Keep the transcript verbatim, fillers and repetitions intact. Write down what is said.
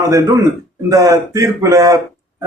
என்றும் இந்த தீர்ப்புல.